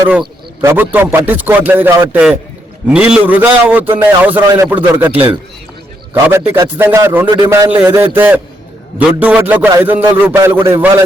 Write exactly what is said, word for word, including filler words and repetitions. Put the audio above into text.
ప్రభుత్వం పట్టించుకోవట్లేదు కాబట్టి నీళ్లు వృధా అవుతున్నాయి, అవసరమైనప్పుడు దొరకట్లేదు. కాబట్టి ఖచ్చితంగా రెండు డిమాండ్లు ఏదైతే దొడ్డు వడ్లకు ఐదు వందల రూపాయలు కూడా ఇవ్వాలని.